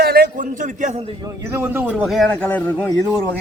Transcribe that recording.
கொஞ்சம் வித்தியாசம் தெரியும். இது வந்து ஒரு வகையான கலர் இருக்கும், இது ஒரு வகை.